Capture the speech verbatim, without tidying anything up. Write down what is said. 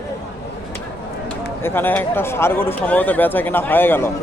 এখানে একটা ষাঁড় গরু সম্ভবত বেচা কেনা হয়ে গেল।